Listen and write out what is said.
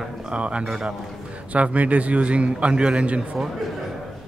Android app. So I've made this using Unreal Engine 4.